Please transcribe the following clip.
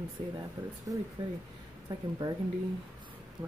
See that, but it's really pretty. It's like in burgundy.